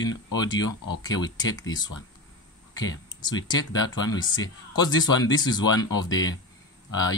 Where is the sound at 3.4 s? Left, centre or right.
Centre.